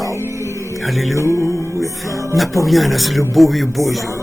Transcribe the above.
Алілуя! Наповняй нас любов'ю Божою.